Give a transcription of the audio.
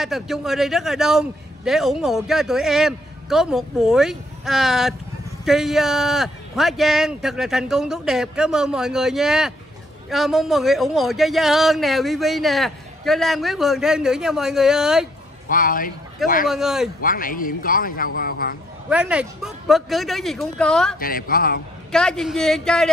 Tập trung ở đây rất là đông để ủng hộ cho tụi em có một buổi thi hóa trang thật là thành công tốt đẹp. Cảm ơn mọi người nha. Mong mọi người ủng hộ cho Gia Hân nè, Vi nè, cho Lan Nguyễn Phường thêm nữa nha mọi người ơi. Khoa ơi, cảm ơn mọi người. Quán này gì cũng có hay sao Khoa? Quán này bất cứ thứ gì cũng có. Trai đẹp có không? Có chuyên viên trai.